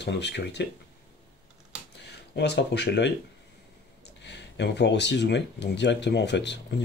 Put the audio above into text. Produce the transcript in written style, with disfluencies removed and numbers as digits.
En obscurité. On va se rapprocher de l'œil et on va pouvoir aussi zoomer, donc directement en fait au niveau.